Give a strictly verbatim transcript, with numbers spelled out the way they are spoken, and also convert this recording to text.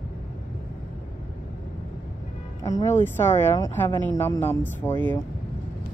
I'm really sorry, I don't have any num-nums for you.